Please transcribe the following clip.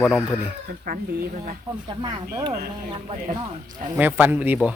บ่นมเพิ่นนี่ เพิ่นฝันดีเพิ่นว่า ผมจะมาเด้อแม่ยังบ่ได้นอน แม่ฟันดีบ่